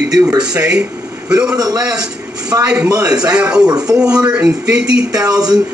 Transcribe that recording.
Do or say, but over the last 5 months, I have over 450,000